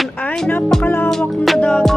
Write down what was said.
Ay napakalawak na dagat.